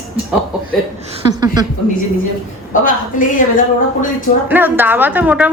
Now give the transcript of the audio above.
ও নিজে নিজে বাবা হাতে লেগে যাবে, দাঁড়া, ওরা করে দিচ্ছে, ওরা না দাবা তো মোটামুটি।